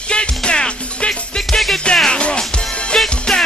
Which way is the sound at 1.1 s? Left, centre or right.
Centre.